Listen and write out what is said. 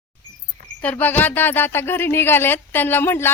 तर बघा, दादा आता घरी निघालेत. त्यांना म्हटलं.